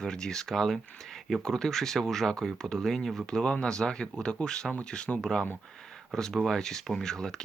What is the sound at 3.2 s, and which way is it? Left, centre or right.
Speech, centre.